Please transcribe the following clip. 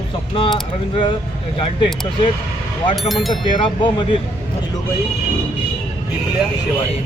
सपना रवींद्र जालटे, तसेच वार्ड क्रमांक 13 ब मधील किलोबाई टिपल्या शेवाळे.